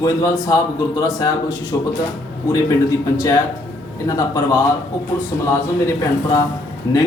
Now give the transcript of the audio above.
گوئندوال صاحب گردوارہ صاحب سشوبھت آ، پورے پنڈ دی پنچایت، ایہناں دا پریوار، اوہ پولیس ملازم میرے بھین بھرا۔